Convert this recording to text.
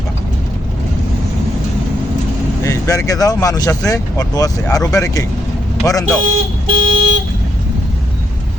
এই ব্যারেকে দাও, মানুষ আছে, অটো আছে, আরো ব্যারেকে হরেন দাও।